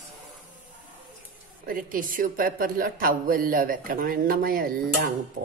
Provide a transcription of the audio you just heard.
ഒരു ടിഷ്യൂ പേപ്പറിലോ ടവലിലോ വെക്കണം. എണ്ണമയം എല്ലാം അങ്ങ് പോകും.